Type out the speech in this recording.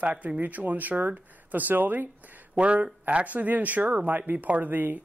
Factory Mutual insured facility, where actually the insurer might be part of the